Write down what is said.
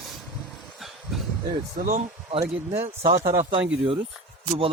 Evet, slalom hareketine sağ taraftan giriyoruz. Dubalar.